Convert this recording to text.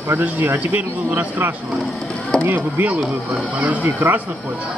Подожди, а теперь вы раскрашивай. Не, вы белый выбрали. Подожди, красный хочешь?